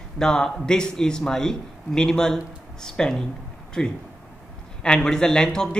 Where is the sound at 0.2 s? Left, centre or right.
Centre.